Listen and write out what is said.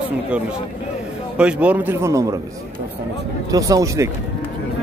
Qismi ko'rinishi. Xo'sh, bormi telefon nomerimiz? 93lik.